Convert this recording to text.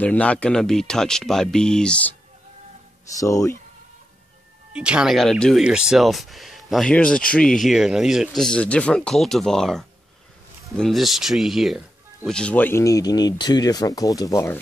They're not going to be touched by bees, so you kind of got to do it yourself. Now here's a tree here. Now this is a different cultivar than this tree here, which is what you need. You need two different cultivars.